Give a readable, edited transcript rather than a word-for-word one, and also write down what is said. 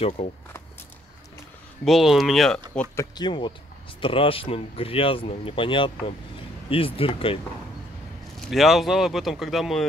Стекол. Был он у меня вот таким вот страшным, грязным, непонятным и с дыркой. Я узнал об этом, когда мы